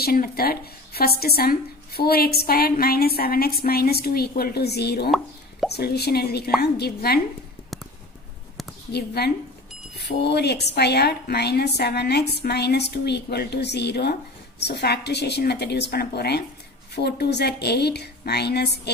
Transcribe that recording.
Method. First sum, 4x squared minus 7x minus 2 equal to 0. Solution எழுதிக்கலாம். Given 4x squared minus 7x minus 2 equal to 0. So factorization method use பண்ண போறேன். 4 2 are 8 minus.